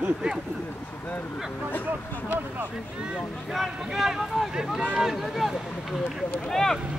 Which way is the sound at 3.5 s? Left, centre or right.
Centre.